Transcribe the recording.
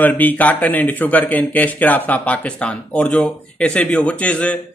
B, cotton and sugar cane cash crops of Pakistan. और जो ऐसे भी हो, which is